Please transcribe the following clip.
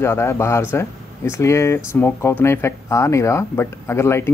ज़्यादा है बाहर से, इसलिए स्मोक का उतना इफेक्ट आ नहीं रहा, बट अगर लाइटिंग।